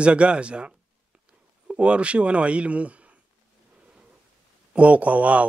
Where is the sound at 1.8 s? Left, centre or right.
Right.